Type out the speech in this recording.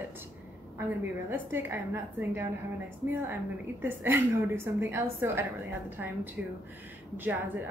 I'm gonna be realistic. I am not sitting down to have a nice meal. I'm gonna eat this and go do something else, so I don't really have the time to jazz it